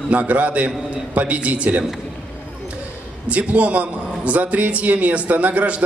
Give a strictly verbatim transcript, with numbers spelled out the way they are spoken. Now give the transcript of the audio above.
Награды победителям. Дипломом за третье место награждается.